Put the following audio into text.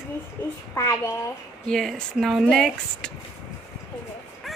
This is spider. Yes. Now next.